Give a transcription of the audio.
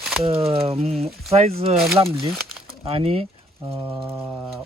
Size लांबली आणि.